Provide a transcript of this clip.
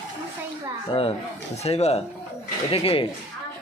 হ্যাঁ, সাইবা, এটা কে?